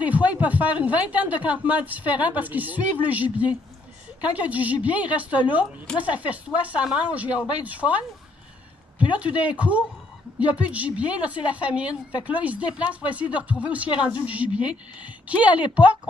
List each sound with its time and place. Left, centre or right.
0.0 s speech: centre
9.1 s speech: centre